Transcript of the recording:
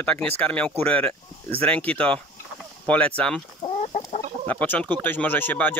Tak nie skarmiał kurer z ręki, to polecam. Na początku ktoś może się bać,